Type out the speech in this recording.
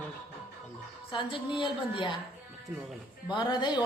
ಸಂಜೆಗೆ ನೀ ಎಲ್ಲಿ ಬಂದ್ಯಾ? ಮತ್ತೆ ಹೋಗೋಣ. ಬರೋದೇ.